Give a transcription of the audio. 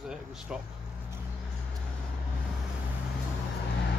It will stop.